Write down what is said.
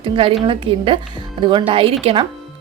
കാര്യങ്ങളൊക്കെ ഉണ്ട്, അതുകൊണ്ടായിരിക്കണം.